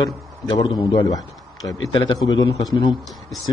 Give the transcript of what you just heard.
ده برضو موضوع لوحده. طيب إيه الثلاثة فوبيا دول نخلص منهم؟